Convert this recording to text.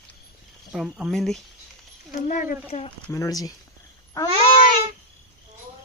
അപ്പം അമ്മ എന്തി? അമ്മ അകത്താ. അമ്മേനോട് ചെയ്. അമ്മ.